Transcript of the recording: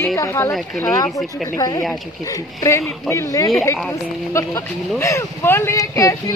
नहीं था तो मैं अकेले ही रिसीव करने के लिए आ चुकी थी। ट्रेन इतनी लेट और ये आ गए हैं मेरे दिलो। बोल रही है कैसी।